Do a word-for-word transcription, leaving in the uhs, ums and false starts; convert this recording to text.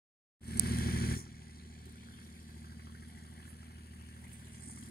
(no speech)